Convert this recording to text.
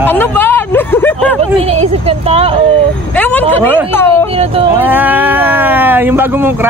Ano ba? Oh, ba't may naisip kang tao? Ewan ko dito. Tinutukoy. Ah, yung bago mong crush.